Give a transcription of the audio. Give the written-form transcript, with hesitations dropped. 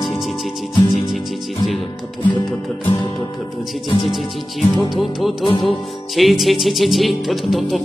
七七七七七七七七七，这个噗噗噗噗噗噗噗噗噗，七七七七七七，突突突突突，七七七七七，突突突突。